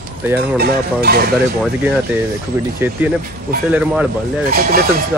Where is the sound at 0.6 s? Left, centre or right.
Right.